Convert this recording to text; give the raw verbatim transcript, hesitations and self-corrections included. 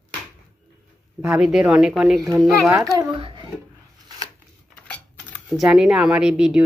ভাবিদের অনেক অনেক ধন্যবাদ। জানি না আমার এই ভিডিও।